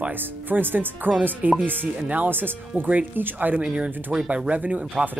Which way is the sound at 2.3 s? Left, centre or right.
Right.